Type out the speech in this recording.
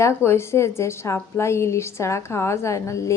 কইছে যে শাপলা ইলিশ ছাড়া খাওয়া যায় না।